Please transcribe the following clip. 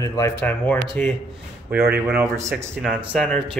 Lifetime warranty. We already went over 16 on center,